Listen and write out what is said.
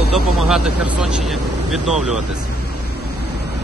Допомагати Херсонщині відновлюватися.